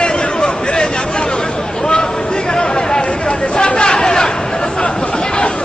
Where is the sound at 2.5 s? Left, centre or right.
Left.